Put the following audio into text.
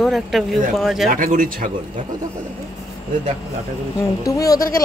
একটা ভিউ পাওয়া যায়। লাটাগুড়ির ছাগল দেখো দেখো দেখো, দেখো লাটাগুড়ির ছাগল। তুমি ওদেরকে।